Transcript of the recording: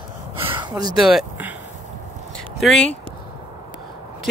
Let's do it. 3,